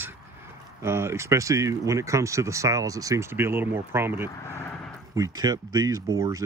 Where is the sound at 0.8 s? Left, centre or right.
Centre.